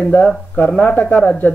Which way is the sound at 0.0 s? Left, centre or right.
Left.